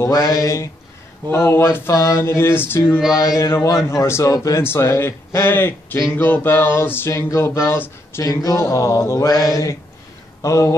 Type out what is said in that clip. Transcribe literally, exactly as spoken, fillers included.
Way. Oh, what fun it is to ride in a one-horse open sleigh. Hey, jingle bells, jingle bells, jingle all the way. Oh,